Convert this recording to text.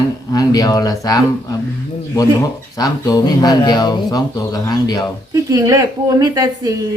หางเดียวละสามบนหกสามตัวมีหางเดียวสองตัวก็หางเดียว ที่จริงเลขปูมีแต่สี่